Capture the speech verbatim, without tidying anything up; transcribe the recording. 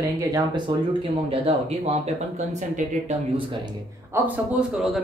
लेंगे, जहाँ पे सोल्यूट की अमाउंट ज़्यादा होगी वहाँ पे अपन concentrated term use करेंगे। अब सपोज करो अगर।